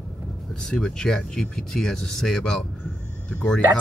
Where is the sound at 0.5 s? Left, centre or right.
Centre.